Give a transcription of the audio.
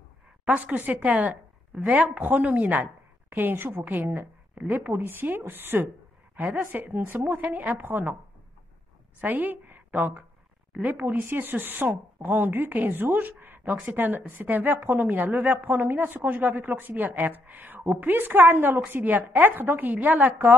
Parce que c'est un verbe pronominal. كاين، شوفوا، كاين les policiers se، هذا نسموه ثاني un pronom. Ça y est, donc les policiers se sont rendus، كاين زوج، donc c'est un verbe pronominal. Le verbe pronominal se conjugue avec l'auxiliaire être. و puisque عندنا l'auxiliaire être, donc il y a l'accord.